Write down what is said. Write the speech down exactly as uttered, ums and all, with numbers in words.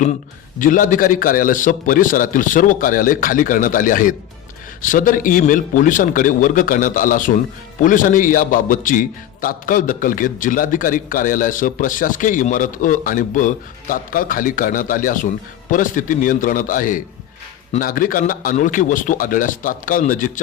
जिल्हाधिकारी कार्यालयासह परिसरातील सर्व कार्यालये खाली करण्यात आली आहेत. सदर ईमेल पोलिसांकडे वर्ग करण्यात आला असून पोलिसांनी याबाबतची तात्काळ दखल घेत जिल्हाधिकारी कार्यालयासह प्रशासकीय इमारत अ आणि ब तात्काळ खाली करण्यात आली असून परिस्थिती नियंत्रणात आहे. नागरिकांना अनोळखी वस्तू आढळल्यास तात्काळ नजीकच्या.